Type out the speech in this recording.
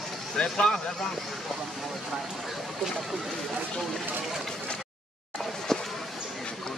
លេផ្លោងលេផ្លោង។